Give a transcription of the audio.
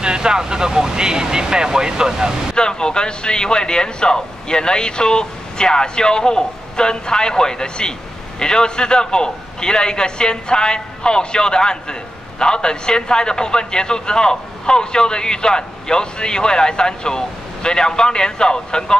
事实上，这个古迹已经被毁损了。政府跟市议会联手演了一出假修护、真拆毁的戏，也就是市政府提了一个先拆后修的案子，然后等先拆的部分结束之后，后修的预算由市议会来删除，所以两方联手成功。